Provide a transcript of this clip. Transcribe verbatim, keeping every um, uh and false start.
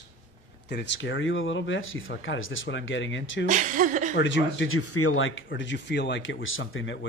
Did it scare you a little bit? You thought, God, is this what I'm getting into? Or did you did you feel like or did you feel like it was something that was